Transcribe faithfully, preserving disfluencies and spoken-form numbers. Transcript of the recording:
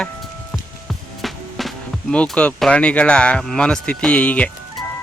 ಮೂಕ ಪ್ರಾಣಿಗಳ ಮನಸ್ಥಿತಿ ಹೀಗೆ.